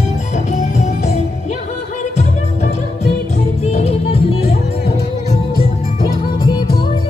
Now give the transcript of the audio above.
यहाँ हर कदम कदम पे धरती बदले रंग, यहाँ के बोल।